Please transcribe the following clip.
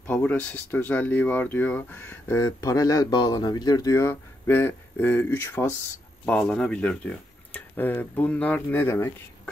Power Assist özelliği var diyor. Paralel bağlanabilir diyor ve 3 faz bağlanabilir diyor. Bunlar ne demek?